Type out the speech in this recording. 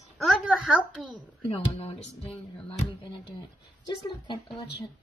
I want to help you. No, it's danger. Mommy gonna do it. Just look at, watch it.